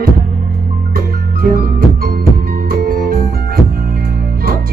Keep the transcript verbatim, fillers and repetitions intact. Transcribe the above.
ยัง